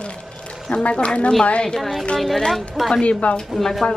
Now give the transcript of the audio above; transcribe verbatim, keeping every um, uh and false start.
Năm nay con lên lớp mấy? Con đi vào máy quay.